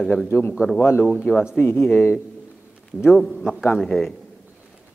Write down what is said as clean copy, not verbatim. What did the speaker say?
घर जो मुकर्रर लोगों के वास्ते ही है जो मक्का में है।